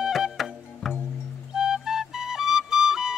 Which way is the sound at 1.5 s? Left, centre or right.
Centre.